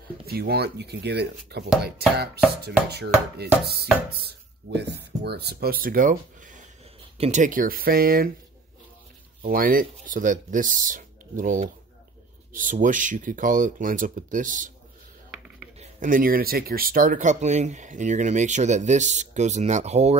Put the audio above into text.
If you want, you can give it a couple light taps to make sure it seats with where it's supposed to go. You can take your fan, align it so that this little swoosh, you could call it, lines up with this. And then you're going to take your starter coupling and you're going to make sure that this goes in that hole.